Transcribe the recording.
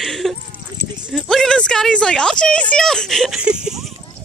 Look at this, Scotty's like, I'll chase you.